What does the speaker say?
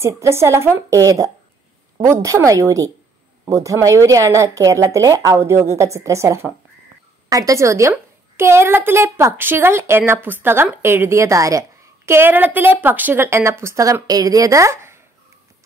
ചിത്രശലഭം ഏത്? ബുദ്ധമയൂരി. ബുദ്ധമയൂരിയാണ് കേരളത്തിലെ ഔദ്യോഗിക ചിത്രശലഭം. അടുത്ത ചോദ്യം, കേരളത്തിലെ പക്ഷികൾ എന്ന പുസ്തകം എഴുതിയതാര്? കേരളത്തിലെ പക്ഷികൾ എന്ന പുസ്തകം എഴുതിയത്